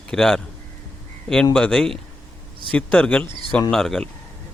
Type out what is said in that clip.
இருக்கிறார் என்பதை சித்தர்கள் சொன்னார்கள்.